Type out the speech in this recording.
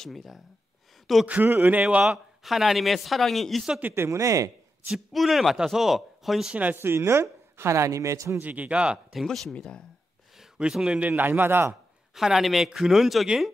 것입니다. 또 그 은혜와 하나님의 사랑이 있었기 때문에 직분을 맡아서 헌신할 수 있는 하나님의 청지기가 된 것입니다. 우리 성도님들은 날마다 하나님의 근원적인